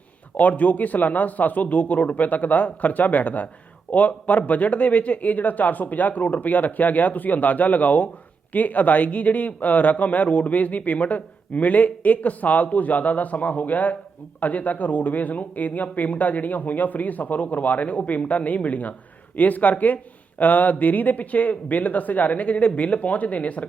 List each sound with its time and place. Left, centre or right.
0.3 s speech: left